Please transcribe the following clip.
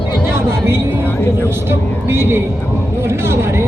ကြပါပြီကျွန်တော် stop ပြီးနေတော့လှပါတယ်။